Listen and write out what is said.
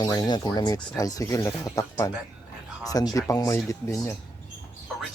Na rin yan, tingnan mo yung tricycle, natatakpan. Isang dipang mahigit din yan.